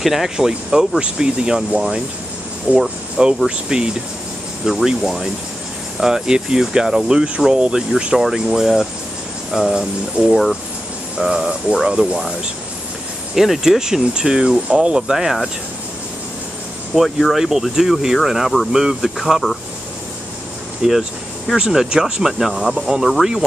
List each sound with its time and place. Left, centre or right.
0.0 s speech: centre
2.7 s speech: right
3.4 s speech: centre
9.8 s speech: centre
10.3 s speech: centre
11.1 s speech: centre
13.3 s speech: centre
16.9 s speech: centre
20.8 s speech: centre